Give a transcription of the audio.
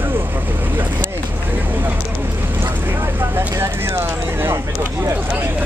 Sì.